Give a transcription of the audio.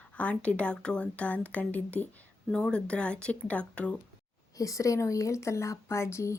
Aunty doctor ಅಂತ ಅಂದ್ಕಂಡಿದ್ದಿ, ನೋಡುದ್ರ ಚಿಕ್ಕ doctor. ಹೆಸ್ರೇನೋ ಹೇಳ್ತಲ್ಲ ಅಪ್ಪಾಜಿ.